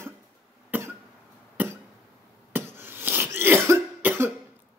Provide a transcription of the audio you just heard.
(no speech)